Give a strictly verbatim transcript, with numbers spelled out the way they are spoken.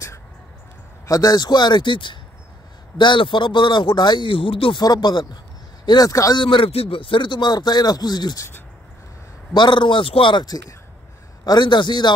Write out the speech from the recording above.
Haddaa isku aragtid daal fara badan aan ku dhahay iyo hurdo fara badan, inaad kacdida ma rabtidba, sariirta umaad rabtaa inaad kusii jirtid, barar waa isku aragtay arrintaas idaa.